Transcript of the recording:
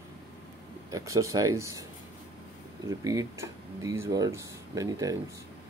Exercise. Repeat these words many times.